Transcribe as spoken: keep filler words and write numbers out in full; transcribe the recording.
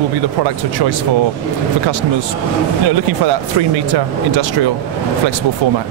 Will be the product of choice for, for customers you know, looking for that three meter industrial flexible format.